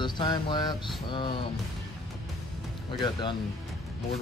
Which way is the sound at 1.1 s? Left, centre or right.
Centre.